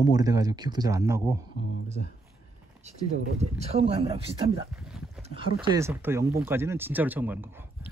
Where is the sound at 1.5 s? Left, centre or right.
Left.